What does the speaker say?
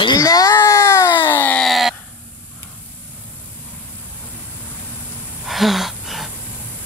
Hello!